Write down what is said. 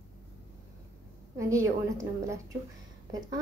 እኔ የእውነት ነው የምላችሁ በጣም።